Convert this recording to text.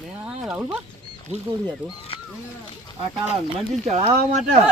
રાહુલ બા ફૂલ તોડી હતું. આ કાળા હનુમાનજી ચડાવવા માટે.